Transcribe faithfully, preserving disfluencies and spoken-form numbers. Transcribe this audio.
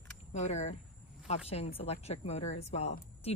Motor options, electric motor as well. You